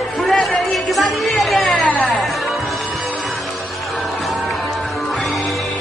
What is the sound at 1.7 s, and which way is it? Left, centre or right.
Music, centre.